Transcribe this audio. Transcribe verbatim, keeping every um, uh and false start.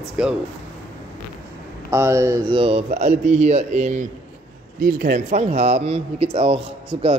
Let's go. Also, für alle, die hier im Lidl keinen Empfang haben, hier gibt's auch sogar